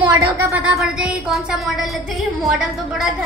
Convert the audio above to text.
Model का पता पड़ जाए ये कौन सा मॉडल है, तो ये मॉडल तो बड़ा।